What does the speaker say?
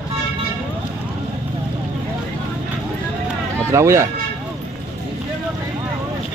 Mboten tahu ya.